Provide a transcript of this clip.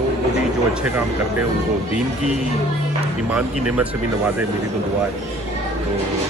को भी जो अच्छे काम करते हैं उनको दीन की, ईमान की नेमत से भी नवाजे, मेरी तो दुआ है। तो।